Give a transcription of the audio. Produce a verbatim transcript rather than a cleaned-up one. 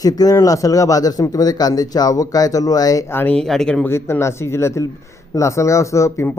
शेतकऱ्यांना लासलगाव बाजार समितीमध्ये कांद्याची आवक काय चालू आहे आणि या ठिकाणी बघितलं, नाशिक जिल्ह्यातील लासलगावसह पिंपळ.